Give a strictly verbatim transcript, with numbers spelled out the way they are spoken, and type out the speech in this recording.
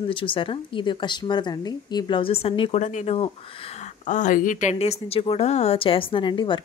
ఉంది చూసారా, ఇది కస్టమర్దండి. ఈ బ్లౌజెస్ అన్నీ కూడా నేను ఈ టెన్ డేస్ నుంచి కూడా చేస్తున్నానండి వర్క్.